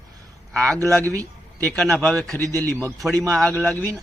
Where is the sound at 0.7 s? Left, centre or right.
Right.